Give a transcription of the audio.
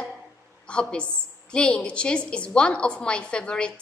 Hobbies. Playing chess is one of my favorite.